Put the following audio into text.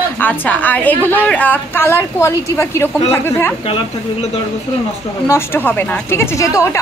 আচ্ছা, আর এগুলোর colour quality বা কিরকম থাকবে ভাইয়া? কালার থাকবে, এগুলো 10 বছর নষ্ট হবে না, ঠিক আছে? যেহেতু ওটা।